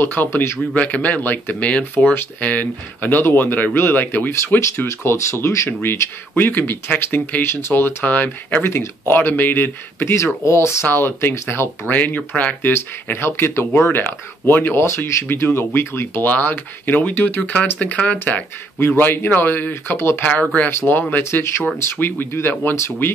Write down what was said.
Companies we recommend, like DemandForce, and another one that I really like that we've switched to is called Solutionreach, where you can be texting patients all the time. Everything's automated, but these are all solid things to help brand your practice and help get the word out. One, also, you should be doing a weekly blog. You know, we do it through Constant Contact. We write, you know, a couple of paragraphs long. That's it, short and sweet. We do that once a week.